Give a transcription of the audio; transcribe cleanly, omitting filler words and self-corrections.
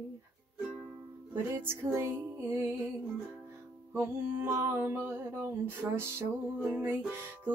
But it's clean. Oh, mama, don't fuss over me. The